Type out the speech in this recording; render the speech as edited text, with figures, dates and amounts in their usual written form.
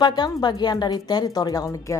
Merupakan bagian dari teritorial negara.